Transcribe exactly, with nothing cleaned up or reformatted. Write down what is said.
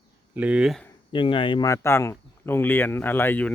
หรือยังไงมาตั้งโรงเรียนอะไรอยู่